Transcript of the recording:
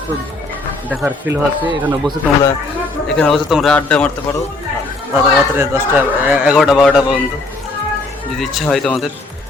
দেখার ফিল হচ্ছে। এখানে বসে তোমরা আড্ডা মারতে পারো রাত্রে 10টা, 11টা, 12টা পর্যন্ত, যদি ইচ্ছা হয় তোমাদের।